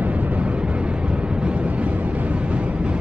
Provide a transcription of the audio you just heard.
(no speech)